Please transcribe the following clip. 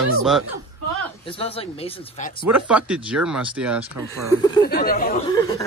Buck. It smells like Mason's fat. Where the fuck did your musty ass come from?